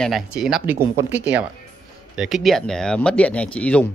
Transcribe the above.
Này chị nắp đi cùng con kích anh em ạ. Để kích điện, để mất điện thì anh chị dùng.